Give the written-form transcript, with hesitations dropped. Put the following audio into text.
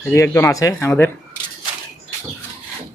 এদিকে একজন আছে আমাদের।